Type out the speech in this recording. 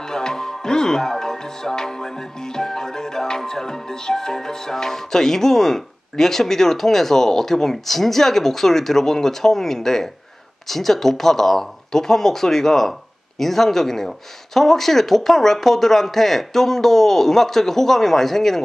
저 이분 리액션 비디오를 통해서 어떻게 보면 진지하게 목소리를 들어보는 건 처음인데 진짜 dope하다. Dope한 목소리가 인상적이네요. 저는 확실히 dope한 래퍼들한테 좀 더 음악적인 호감이 많이 생기는 것.